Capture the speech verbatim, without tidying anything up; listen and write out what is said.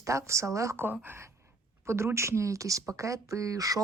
Так, все легко. Подручні якісь пакети, шопери.